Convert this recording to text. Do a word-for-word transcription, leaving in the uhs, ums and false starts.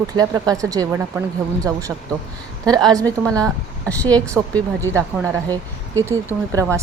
कुठल्या प्रकारचं जेवण आपण घेऊन जाऊ शकतो. तर आज मी तुम्हाला अशी एक सोपी भाजी दाखवणार आहे की ती तुम्ही प्रवास.